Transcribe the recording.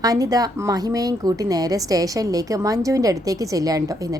അനിത മഹിമയും കൂട്ടി നേരെ സ്റ്റേഷനിലേക്ക് മഞ്ജുവിന്റെ അടുത്തേക്ക് ചെല്ലാൻ കേട്ടോ.